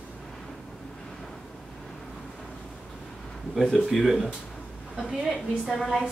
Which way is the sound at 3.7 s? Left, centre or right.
Centre.